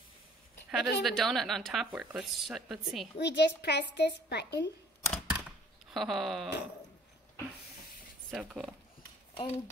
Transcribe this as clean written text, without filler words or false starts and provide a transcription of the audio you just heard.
How does the donut on top work? Let's see. We just press this button. Oh, so cool. And